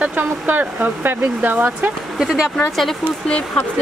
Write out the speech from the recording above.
চমৎকার ফ্যাব্রিক্স দেওয়া আছে, যেটা দিয়ে আপনারা চাইলে full sleeve, half sleeve.